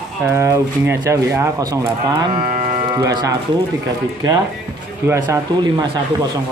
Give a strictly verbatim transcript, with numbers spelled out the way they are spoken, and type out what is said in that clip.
Eh, hubungi aja W A nol delapan dua satu tiga tiga dua satu lima satu nol.